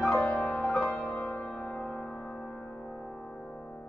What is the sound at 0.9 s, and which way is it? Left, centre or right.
Music, centre.